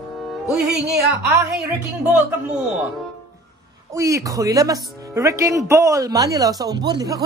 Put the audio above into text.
Ui hei nge a hei wrecking ball ka hmu. Ui khoi lama wrecking ball mani lo sa um bun ni kha.